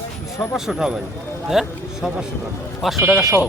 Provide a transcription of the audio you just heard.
500 টাকা ভাই। হ্যাঁ, 500 টাকা। 500 টাকা সব।